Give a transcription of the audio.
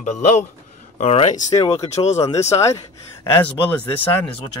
Below. All right, steering wheel controls on this side as well as this side, and is what you're